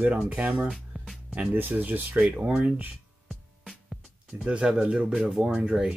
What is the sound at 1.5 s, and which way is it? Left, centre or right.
Speech, right.